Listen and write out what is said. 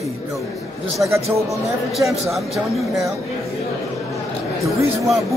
Though, just like I told my man from Champside, I'm telling you now, the reason why